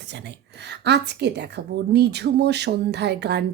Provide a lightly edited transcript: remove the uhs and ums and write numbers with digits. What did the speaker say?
জানাই। আজকে দেখাবো নিঝুম সন্ধ্যায় গান।